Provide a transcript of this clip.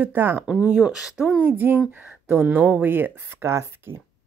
Да, у нее что ни день, то новые сказки.